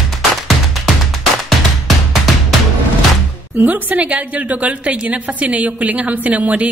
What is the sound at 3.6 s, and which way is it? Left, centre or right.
A woman's voice, right.